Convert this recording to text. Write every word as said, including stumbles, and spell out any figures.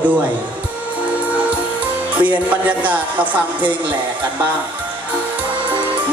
ด้วย เปลี่ยนบรรยากาศมาฟังเพลงแหล่กันบ้าง